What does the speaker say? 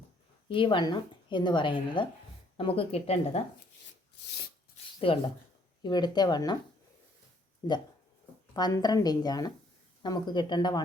ഈ വണ്ണം എന്ന് പറയുന്നത് നമുക്ക് കിട്ടേണ്ടത് ഇത് കണ്ടോ, ഇവിടുത്തെ വണ്ണം ഇത് 12 ഇഞ്ചാണ് നമുക്ക് കിട്ടേണ്ട.